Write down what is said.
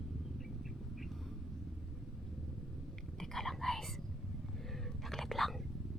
Teka lang guys. Saglit lang.